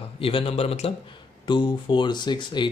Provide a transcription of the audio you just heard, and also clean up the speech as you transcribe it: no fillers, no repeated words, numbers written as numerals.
Even number मतलब 2, 4, 6, 8।